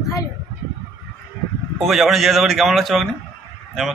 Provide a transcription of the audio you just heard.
ভালো। ওকে যখনই জিজ্ঞাসা করি কেমন লাগছে ভাগ্নি?